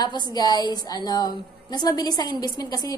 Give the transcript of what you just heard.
Tapos guys, ano, mas mabilis ang investment kasi.